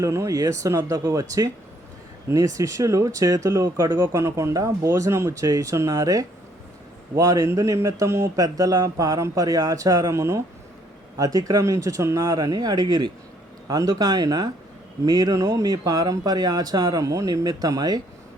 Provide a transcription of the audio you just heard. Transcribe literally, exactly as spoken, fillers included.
యేసునొద్దకు వచ్చి, నీ శిష్యులు చేతులు కడుగకొనకుండా భోజనము చేయుచున్నారే, వారెందు నిమిత్తము పెద్దల పారంపర్యాచారమును అతిక్రమించుచున్నారని అడిగిరి. అందుకాయన, మీరును మీ పారంపర్యాచారము నిమిత్తమై.